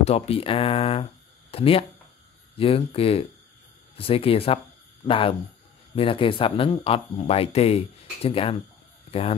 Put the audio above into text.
បន្ទាប់ពីអាធ្នាក់យើងគេសរសេរកិរិយាសព្ទដើមមានតែកិរិយាសព្ទហ្នឹងអត់បំបែកទេអញ្ចឹងគេអាន។